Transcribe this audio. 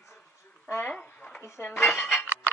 Eh? Isen.